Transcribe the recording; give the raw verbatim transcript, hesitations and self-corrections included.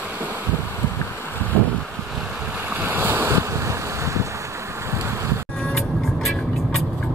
(no speech)